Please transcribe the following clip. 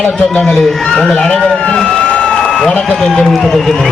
சொந்தங்களே, உங்கள் அனைவருக்கும் வணக்கத்தை தெரிவித்துக் கொள்கின்றேன்.